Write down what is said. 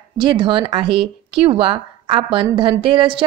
जे धन आहे किंवा आपण धनतेरसच्या.